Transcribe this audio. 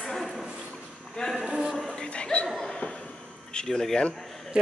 Okay, thanks. Is she doing it again?